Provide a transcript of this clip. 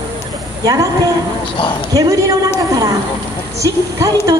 やがて煙の中からしっかりと。